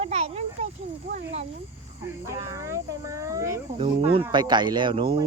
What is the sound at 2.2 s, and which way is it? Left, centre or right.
A child's voice, centre.